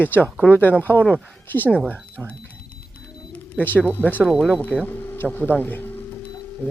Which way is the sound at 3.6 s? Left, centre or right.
Left.